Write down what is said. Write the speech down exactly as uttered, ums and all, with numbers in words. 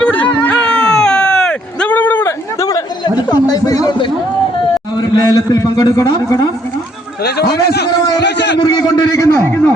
ലേലത്തിൽ പങ്കെടുക്കണം. ആവേശകരമായ മത്സരം മുറുകിക്കൊണ്ടിരിക്കുന്നു.